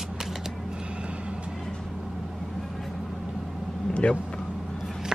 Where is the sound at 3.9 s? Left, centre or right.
Left.